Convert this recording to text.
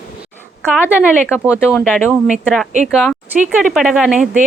కాదనలేకపోతూ ఉంటాడు మిత్ర. ఇక చీకటి పడగానే.